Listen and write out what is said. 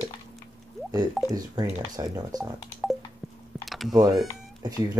It is raining outside. No, it's not. But if you've